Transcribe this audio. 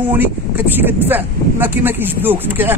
كتمشي كتدفع ما كيجبدوكش، ما.